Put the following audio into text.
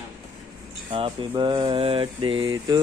Happy birthday to